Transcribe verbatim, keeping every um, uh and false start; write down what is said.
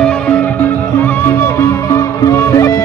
(no speech)